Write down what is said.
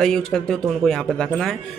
Use करते हो तो उनको यहाँ पर रखना है।